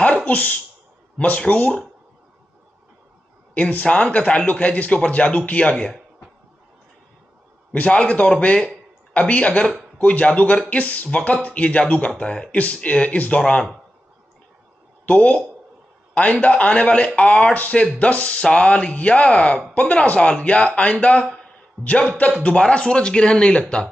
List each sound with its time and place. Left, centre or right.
0.2 s speech: left
3.5 s speech: left
7.7 s speech: left
9.3 s speech: left
15.0 s speech: left
22.4 s speech: left